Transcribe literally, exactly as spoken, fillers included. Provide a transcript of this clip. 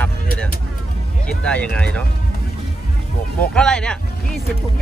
ำเนี่ย คิดได้ยังไงเนาะ หมกหมกเท่าไหร่เนี่ย ยี่สิบทุก